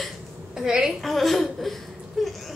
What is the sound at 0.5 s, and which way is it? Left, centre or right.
Speech, centre.